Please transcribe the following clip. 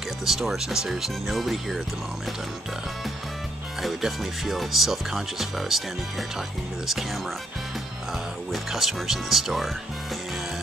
At the store, since there's nobody here at the moment, and I would definitely feel self-conscious if I was standing here talking to this camera with customers in the store. And